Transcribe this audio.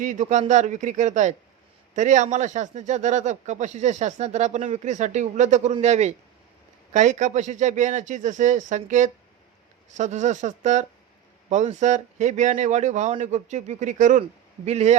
दुकानदार विक्री करत आहेत. तरी आम्हाला शासनाच्या दरात कपाशीच्या शासना दराप्रमाणे विक्रीसाठी उपलब्ध करून द्यावे. काही कपाशीच्या बियाणाची जसे संकेत 6770, बाउन्सर हे बियाणे वाढीव भावाने गुपचूप विक्री करून बिल हे.